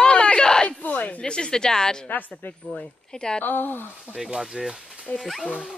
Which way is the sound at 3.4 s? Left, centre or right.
Left.